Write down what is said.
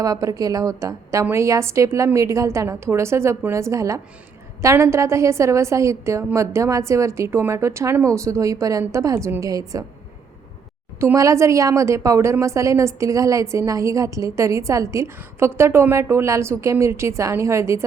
वापर केला होता, त्यामुळे या स्टेपला मीठ घालताना थोडंसं जपूनच घाला. त्यानंतर आता हे सर्व साहित्य मध्यम आचेवरती टोमॅटो छान मऊसूद होईपर्यंत भाजून घ्यायचं. तुम्हाला जर यामध्ये पावडर मसाले नसतील घालायचे, नाही घातले तरी चालतील. फक्त टोमॅटो, लाल सुक्या मिरचीचा आणि हळदीचा.